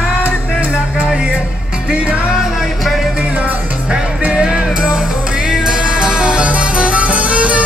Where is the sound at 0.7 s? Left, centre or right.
Centre.